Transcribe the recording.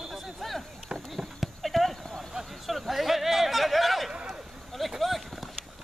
Ahí está, dale. Solo.